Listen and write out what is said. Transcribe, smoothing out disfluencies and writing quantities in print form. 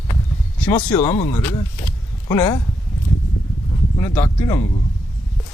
Kim asıyor lan bunları? Bu ne? Bu ne, daktilo mu bu?